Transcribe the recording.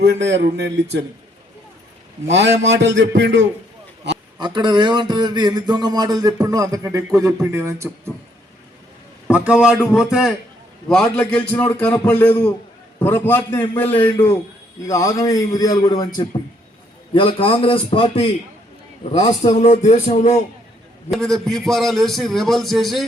2 ఏళ్ళు ఇచ్చని మాయ మాటలు చెప్పిండు. అక్కడ రేవంత్ రెడ్డి ఎన్ని దొంగ మాటలు చెప్పిండు, అంతకంటే ఎక్కువ చెప్పిండు నేనని చెప్తున్నా. పక్క వార్డు పోతే వార్డులో గెలిచినోడు కనపడలేదు, పొరపాటున ఎమ్మెల్యే అయిండు, ఇక ఆగమే ఈ మిర్యాలగూడెం అని చెప్పి. ఇలా కాంగ్రెస్ పార్టీ రాష్ట్రంలో దేశంలో మీద బీఫారాలు వేసి రెబల్స్ వేసి.